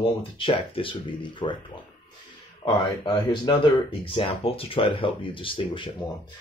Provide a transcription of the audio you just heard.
One with the check, this would be the correct one. All right, here's another example to try to help you distinguish it more.